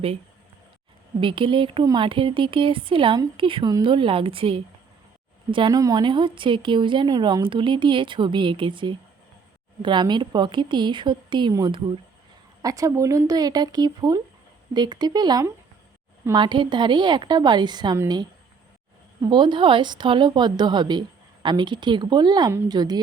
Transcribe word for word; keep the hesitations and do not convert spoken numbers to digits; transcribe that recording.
বিকেলে একটু মাঠের দিকে এসেছিলাম, কি সুন্দর লাগছে, যেন মনে হচ্ছে কেউ যেন রং তুলি দিয়ে ছবি এঁকেছে। গ্রামের প্রকৃতি সত্যিই মধুর। আচ্ছা বলুন তো, এটা কি ফুল দেখতে পেলাম মাঠের ধারেই একটা বাড়ির সামনে? বোধ হয় স্থলপদ্ম হবে। আমি কি ঠিক বললাম? যদি।